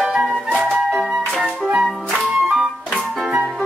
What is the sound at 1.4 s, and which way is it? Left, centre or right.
Music, centre.